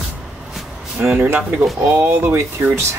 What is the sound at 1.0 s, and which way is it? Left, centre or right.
Speech, right.